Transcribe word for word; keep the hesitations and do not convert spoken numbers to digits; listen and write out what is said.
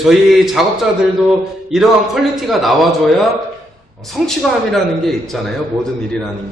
저희 작업자들도 이러한 퀄리티가 나와줘야 성취감이라는 게 있잖아요. 모든 일이라는.